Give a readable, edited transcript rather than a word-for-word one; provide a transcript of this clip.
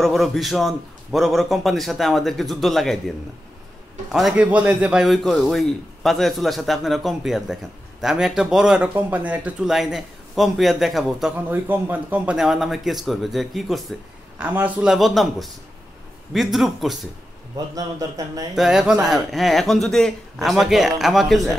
বড় বড় ভীষণ বড় বড় কোম্পানির সাথে আমাদেরকে যুদ্ধ লাগাই দিয়েন না। অনেকেই বলে যে ভাই ওই বাজারের চুলার সাথে আপনারা কম্পেয়ার দেখেন। তা আমি একটা বড় একটা কোম্পানির একটা চুলা এনে কম্পেয়ার দেখাবো, তখন ওই কোম্পানি আমার নামে কেস করবে যে কি করছে, আমার চুলা বদনাম করছে, বিদ্রুপ করছে। বদনামের দরকার নাই। তো এখন হ্যাঁ, এখন যদি আমাকে আমাকে।